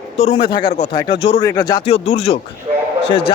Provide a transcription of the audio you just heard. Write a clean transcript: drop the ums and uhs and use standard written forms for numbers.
তো রুমে থাকার কথা, একটা জরুরি একটা জাতীয় দুর্যোগ, সে।